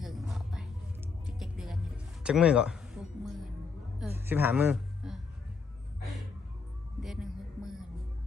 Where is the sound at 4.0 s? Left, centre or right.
Centre.